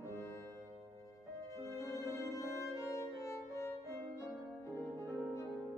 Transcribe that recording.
(no speech)